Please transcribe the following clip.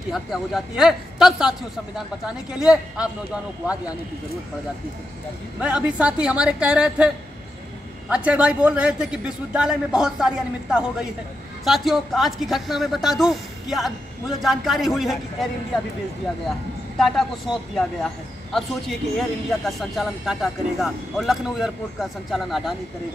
की हत्या हो जाती है, तब साथियों संविधान बचाने के लिए आप नौजवानों को आगे आने की जरूरत पड़ जाती है। मैं अभी साथी हमारे कह रहे थे, अच्छे भाई बोल रहे थे कि विश्वविद्यालय में बहुत सारी अनियमितता हो गई है। साथियों आज की घटना में बता दूं कि मुझे जानकारी हुई है कि एयर इंडिया भी बेच दिया गया है, टाटा को सौंप दिया गया है। अब सोचिए कि एयर इंडिया का संचालन टाटा करेगा और लखनऊ एयरपोर्ट का संचालन अडानी करेगा।